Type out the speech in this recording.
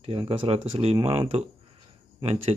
Di angka 105 untuk mencit.